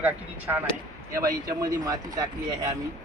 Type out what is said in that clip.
बघा किती छान आहे. या बाई, याच्यामध्ये माती टाकली आहे आम्ही.